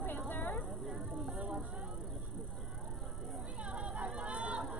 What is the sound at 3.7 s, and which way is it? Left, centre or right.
Music, right.